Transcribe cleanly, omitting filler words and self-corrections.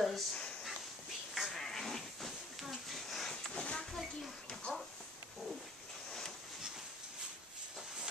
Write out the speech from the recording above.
Act like you.